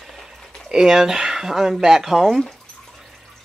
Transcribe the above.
And I'm back home.